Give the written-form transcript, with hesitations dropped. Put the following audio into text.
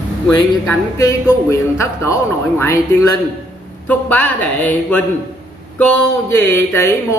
Nguyện như cảnh ký cứu quyền thất tổ nội ngoại tiên linh thúc bá đệ vinh cô gì tỷ.